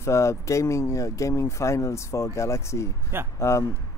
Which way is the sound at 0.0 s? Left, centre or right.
Left.